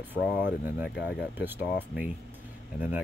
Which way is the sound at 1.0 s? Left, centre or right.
Left.